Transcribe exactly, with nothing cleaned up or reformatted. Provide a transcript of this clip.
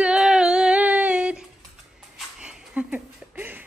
Good.